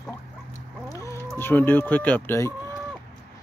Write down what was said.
Just want to do a quick update.